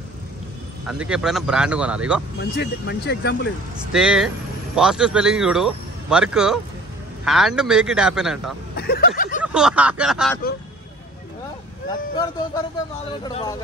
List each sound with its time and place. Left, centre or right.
0.8 s speech: centre
2.5 s speech: left
3.9 s speech: centre
8.7 s speech: left
9.4 s speech: centre
13.2 s speech: centre